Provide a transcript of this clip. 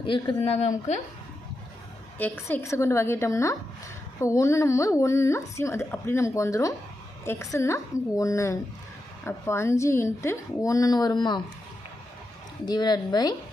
இருக்கிறதுனால நமக்கு எக்ஸை கொண்டு வகையிட்டோம்னா, இப்போ ஒன்று போது ஒன்றுனா சேம் அது அப்படி நமக்கு வந்துடும். எக்ஸுன்னா நமக்கு ஒன்று. அப்போ 5 இன்ட்டு 1ன்னு வருமா? Divide by.